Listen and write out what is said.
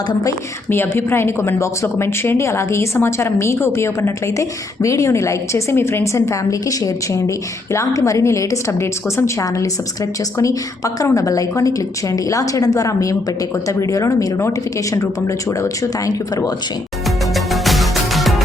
వివాదంపై మీ అభిప్రాయాన్ని కామెంట్ బాక్స్లో కామెంట్ చేయండి. అలాగే ఈ సమాచారం మీకు ఉపయోగపడినట్లయితే వీడియోని లైక్ చేసి మీ ఫ్రెండ్స్ అండ్ ఫ్యామిలీకి షేర్ చేయండి. ఇలాంటి మరిన్ని లేటెస్ట్ అప్డేట్స్ కోసం ఛానల్ని సబ్స్క్రైబ్ చేసుకుని పక్కన ఉన్న బెల్ ఐకాన్ని క్లిక్ చేయండి. ఇలా చేయడం ద్వారా మేము పెట్టే కొత్త వీడియోలను మీరు నోటిఫికేషన్ రూపంలో చూడవచ్చు. Thank you for watching.